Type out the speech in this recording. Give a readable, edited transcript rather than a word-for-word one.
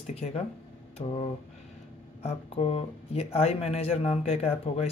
दिखेगा। तो आपको ये आई मैनेजर नाम का एक ऐप होगा।